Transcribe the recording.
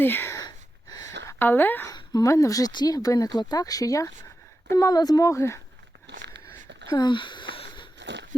Але в мене в житті виникло так, що я не мала змоги.